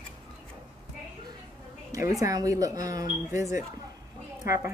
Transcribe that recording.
Every time we visit Harper.